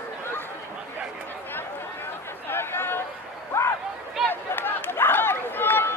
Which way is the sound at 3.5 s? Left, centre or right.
Left.